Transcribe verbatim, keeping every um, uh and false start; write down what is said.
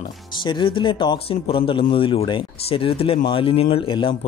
ശരീരത്തിലെ ടോക്സിൻ പുറന്തള്ളുന്നതിലൂടെ ശരീരത്തിലെ മാലിന്യങ്ങൾ എല്ലാം.